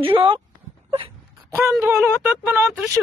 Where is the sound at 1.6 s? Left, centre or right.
Right.